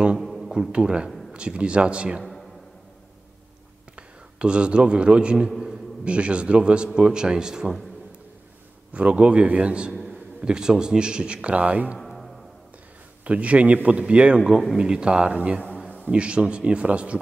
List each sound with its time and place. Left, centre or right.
0.2 s a sound: centre
0.5 s a man's voice: centre
3.9 s a man's voice: centre
8.9 s a man's voice: right
12.0 s music: centre
13.2 s a man's voice: right